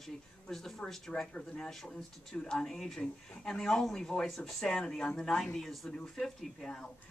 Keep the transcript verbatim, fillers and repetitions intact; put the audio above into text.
Was the first director of the National Institute on Aging and the only voice of sanity on the ninety is the New fifty panel.